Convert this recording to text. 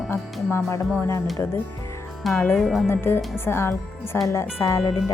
മാമയുടെ മോനാണ് കേട്ടോ അത്. ആൾ വന്നിട്ട് സാലഡിന്റെ.